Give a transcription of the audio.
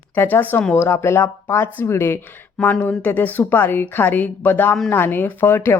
त्याच्यासमोर आपल्याला 5 विडे मांडून तेथे सुपारी, खारीक, बदाम, नाणे, फळ ठेवा.